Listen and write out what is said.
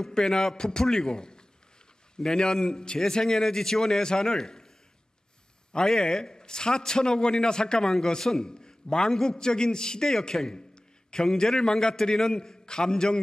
6배나 부풀리고 내년 재생에너지 지원 예산을 아예 4천억 원이나 삭감한 것은 망국적인 시대역행, 경제를 망가뜨리는 감정.